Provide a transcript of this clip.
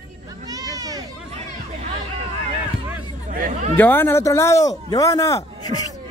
Joana, al otro lado. Joana.